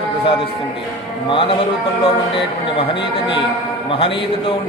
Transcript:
ప్రసాదిస్తుంది. మానవ రూపంలో ఉండేటువంటి మహనీయతని మహనీయతతో.